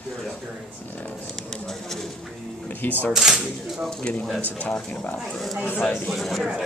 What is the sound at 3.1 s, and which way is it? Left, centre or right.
Speech, centre.